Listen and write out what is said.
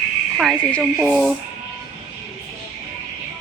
ควายสีชมพู